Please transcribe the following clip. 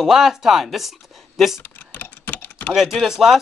Last time. I'm going to do this last.